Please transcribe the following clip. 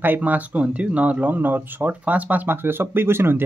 5 मार्क्सको हुन्थ्यो, न लङ न सर्ट, 5-5 मार्क्सको सबै क्वेसन हुन्थ्यो।